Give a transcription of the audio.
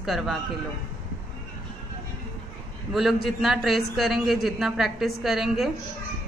करवा के लो। वो लोग जितना ट्रेस करेंगे, जितना प्रैक्टिस करेंगे।